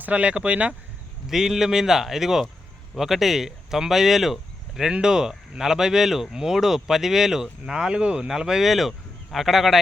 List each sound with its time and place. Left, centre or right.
0.0 s speech: right
1.3 s speech: centre